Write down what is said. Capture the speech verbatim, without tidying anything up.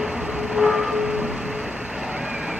(no speech)